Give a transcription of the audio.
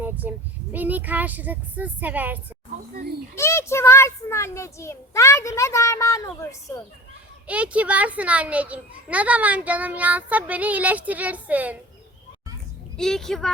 Anneciğim, beni karşılıksız seversin. İyi ki varsın anneciğim. Derdime derman olursun. İyi ki varsın anneciğim. Ne zaman canım yansa beni iyileştirirsin. İyi ki.